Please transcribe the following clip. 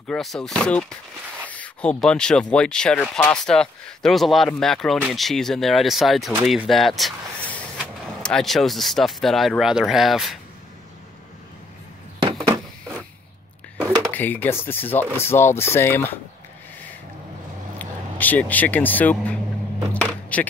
Progresso soup, whole bunch of white cheddar pasta. There was a lot of macaroni and cheese in there. I decided to leave that. I chose the stuff that I'd rather have. Okay, I guess this is all the same. Chicken soup. Chicken.